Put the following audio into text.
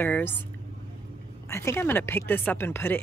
I think I'm going to pick this up and put it